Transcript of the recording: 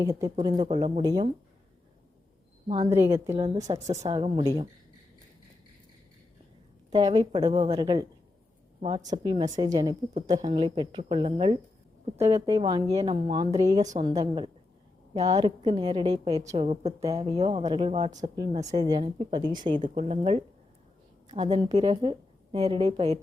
புரிந்து கொள்ள முடியும். மாந்திரீகத்தில் சக்ஸஸ் ஆக முடியும். தேவைப்படுபவர்கள் வாட்ஸ்அப்பில் மெசேஜ் அனுப்பி புத்தகங்களை பெற்றுக்கொள்ளுங்கள். புத்தகத்தை வாங்கிய நம் மாந்திரீக சொந்தங்கள் யாருக்கு நேரடி பயிற்சி வகுப்பு தேவையோ அவர்கள் வாட்ஸ்அப்பில் மெசேஜ் அனுப்பி பதிவு செய்து கொள்ளுங்கள். அதன் பிறகு நேரடி பயிற்சி.